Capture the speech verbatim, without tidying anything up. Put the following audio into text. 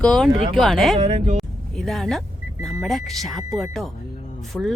കൊണ്ടിരിക്കുവാണേ. ഇതാണ് നമ്മുടെ ഷാപ്പ് കേട്ടോ. ഫുൾ.